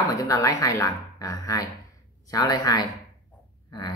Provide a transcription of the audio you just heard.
Mà chúng ta lấy hai lần, 2 6 lấy 2.